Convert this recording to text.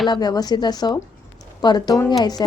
व्यवस्थित असं परतवून घ्यायचं.